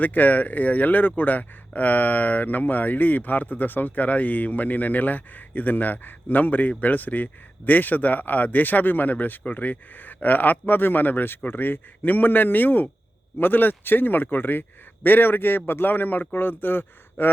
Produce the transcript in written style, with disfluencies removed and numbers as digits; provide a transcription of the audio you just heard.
ಅದಕ್ಕೆ ಎಲ್ಲರೂ ಕೂಡ ನಮ್ಮ ಇಡೀ ಭಾರತದ ಸಂಸ್ಕಾರ, ಈ ಮಣ್ಣಿನ ನೆಲ, ಇದನ್ನು ನಂಬಿರಿ, ಬೆಳೆಸ್ರಿ. ದೇಶದ ಆ ದೇಶಾಭಿಮಾನ ಬೆಳೆಸ್ಕೊಳ್ರಿ, ಆತ್ಮಾಭಿಮಾನ ಬೆಳೆಸ್ಕೊಳ್ರಿ. ನಿಮ್ಮನ್ನು ನೀವು ಮೊದಲು ಚೇಂಜ್ ಮಾಡಿಕೊಳ್ರಿ. ಬೇರೆಯವರಿಗೆ ಬದಲಾವಣೆ ಮಾಡ್ಕೊಳ್ಳೋದು.